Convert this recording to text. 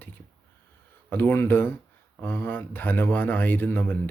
അതുകൊണ്ട് ആ ധനവാനായിരുന്നവന്റെ.